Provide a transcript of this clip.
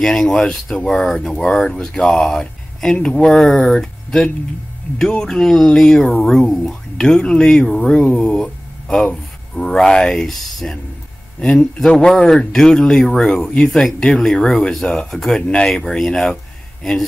Beginning was the Word, and the Word was God. And Word, the doodly-roo of ricin. And the word doodly-roo, you think doodly-roo is a good neighbor, you know. And